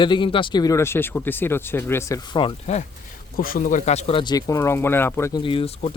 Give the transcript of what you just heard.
এটা কিন্তু আজকে ভিডিওটা শেষ করতেছি। এটা হচ্ছে ড্রেসের ফ্রন্ট, হ্যাঁ, খুব সুন্দর করে কাজ করা, যে কোনো রং বর্ণের আপুরা কিন্তু ইউজ করতে।